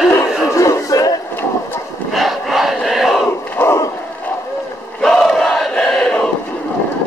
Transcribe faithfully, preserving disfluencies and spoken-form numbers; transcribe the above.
Left, right, Leo. Go right, Leo.